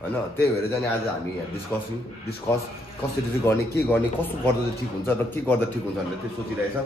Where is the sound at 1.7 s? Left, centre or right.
Centre.